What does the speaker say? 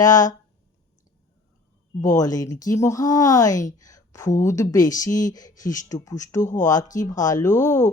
বলেন কি মহাই, ফুদ বেশি হৃষ্টপুষ্ট হওয়া কি ভালো?